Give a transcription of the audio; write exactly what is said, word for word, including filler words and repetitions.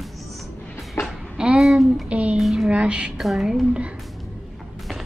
And a rash guard.